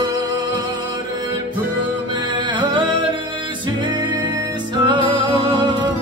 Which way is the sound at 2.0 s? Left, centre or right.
Centre.